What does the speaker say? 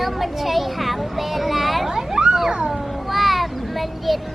มันใช้หาง balance เพราะว่ามันเย็น